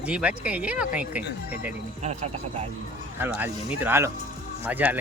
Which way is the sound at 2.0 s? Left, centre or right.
Right.